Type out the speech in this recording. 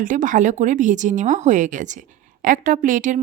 ভালো করে ভেজে নেওয়া হয়ে গেছে। একটা প্লেটের।